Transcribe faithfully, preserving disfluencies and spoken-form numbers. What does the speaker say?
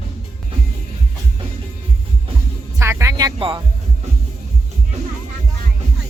ฉากนางยักษ์บ่